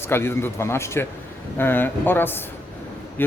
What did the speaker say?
Skali 1 do 12 oraz